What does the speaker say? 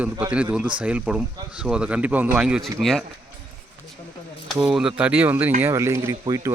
வந்து பார்த்திங்கன்னா இது வந்து செயல்படும். ஸோ அதை கண்டிப்பாக வந்து வாங்கி வச்சுக்கோங்க. ஸோ இந்த தடியை வந்து நீங்கள் வெள்ளையங்கிரி போயிட்டு.